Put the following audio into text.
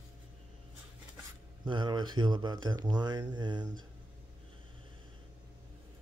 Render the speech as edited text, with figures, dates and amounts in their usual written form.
Now, how do I feel about that line? And